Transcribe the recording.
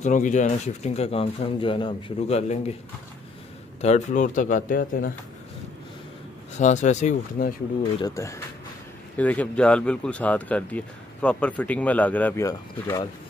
कबूतरों की जो है ना शिफ्टिंग का काम शाम जो है ना हम शुरू कर लेंगे। थर्ड फ्लोर तक आते आते ना सांस वैसे ही उठना शुरू हो जाता है। ये देखिए अब जाल बिल्कुल साथ कर दिए, प्रॉपर फिटिंग में लग रहा है अभी आपको जाल।